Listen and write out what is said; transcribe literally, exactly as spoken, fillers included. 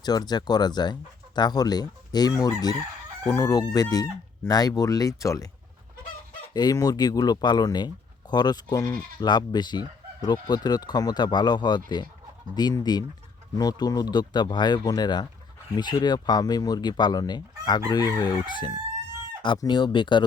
চর্যা করা যায়, তাহলে এই মুরগির কোনো রোগ ব্যাধি নাই বললেই চলে। এই মুরগিগুলো পালনে খরচ কম, লাভ বেশি। রোগ প্রতিরোধ ক্ষমতা ভালো হওয়াতে দিন দিন নতুন উদ্যোক্তা ভাই বোনেরা মিশরীয় ফাওমি মুরগি পালনে আগ্রহী হয়ে উঠছেন। আপনিও বেকার।